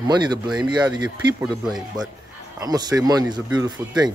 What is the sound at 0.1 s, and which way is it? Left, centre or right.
Speech, centre.